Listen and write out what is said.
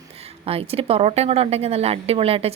ഇച്ചിരി പൊറോട്ടയും കൂടെ ഉണ്ടെങ്കിൽ നല്ല അടിപൊളിയായിട്ട്.